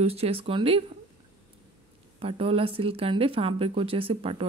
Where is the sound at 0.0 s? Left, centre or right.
Right.